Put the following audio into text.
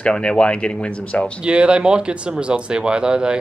Going their way and getting wins themselves. Yeah, they might get some results their way, though. They